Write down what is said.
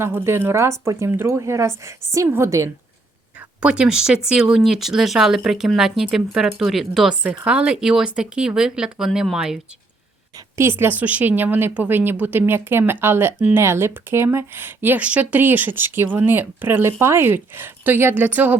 На годину раз, потім другий раз, 7 годин. Потім ще цілу ніч лежали при кімнатній температурі, досихали, і ось такий вигляд вони мають. Після сушіння вони повинні бути м'якими, але не липкими. Якщо трішечки вони прилипають, то я для цього